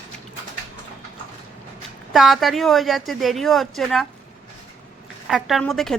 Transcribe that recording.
তাড়াতাড়িও হয়ে যাচ্ছে, দেরিও হচ্ছে না, একটার মধ্যে খেতে।